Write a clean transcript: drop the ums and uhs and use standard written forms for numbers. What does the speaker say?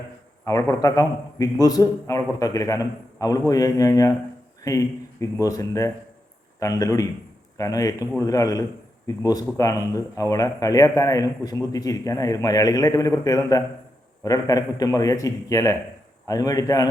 അവളെ പുറത്താക്കാം, big boss അവളെ പുറത്താക്കില്ല. കാരണം അവൾ പോയി കഴിഞ്ഞ് കഴിഞ്ഞാൽ ഈ ബിഗ് ബോസിന്റെ തണ്ടലൊടിയും. കാരണം ഏറ്റവും കൂടുതൽ ആളുകൾ ബിഗ് ബോസ് ഇപ്പോൾ കാണുന്നത് അവളെ കളിയാക്കാനായാലും കുശുമ്പുത്തി ചിരിക്കാനായാലും. മലയാളികളുടെ ഏറ്റവും വലിയ പ്രത്യേകത എന്താ? ഒരാൾക്കാരെ കുറ്റം പറയുക, ചിരിക്കുക അല്ലേ? അതിന് വേണ്ടിയിട്ടാണ്.